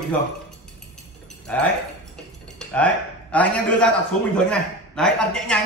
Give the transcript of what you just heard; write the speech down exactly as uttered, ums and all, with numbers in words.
Bình thường. Đấy. Đấy. À, anh em đưa ra đặt xuống bình thường như này. Đấy, đặt nhẹ nhàng.